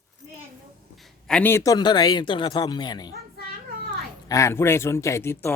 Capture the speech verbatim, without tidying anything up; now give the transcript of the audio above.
แม่นอยู่ อันนี้ต้นเท่าไหร่ต้นกระท่อมแม่นี่ ต้นสามร้อย อ่านผู้ใดสนใจติดต่อ